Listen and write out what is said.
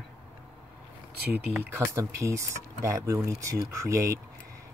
To the custom piece that we will need to create.